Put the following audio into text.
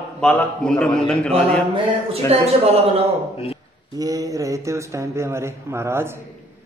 बाला मुंडन करवा दिया। मैं उसी टाइम से बाला बनाऊं। ये रहे थे उस टाइम पे हमारे महाराज।